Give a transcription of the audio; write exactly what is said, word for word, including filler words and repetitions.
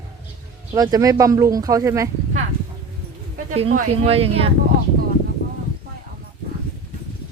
เราจะไม่บำรุงเขาใช่ไหม ค่ะ ก็จะ ทิ้ง ปล่อย ทิ้งไว้อย่างเงี้ย ให้เขาออกก่อนแล้วก็ค่อยเอามาผ่า